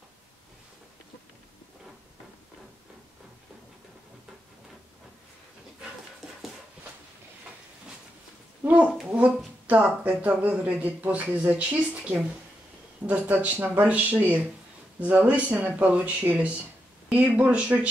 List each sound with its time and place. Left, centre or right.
6.2 s dog: centre
8.6 s a child's voice: right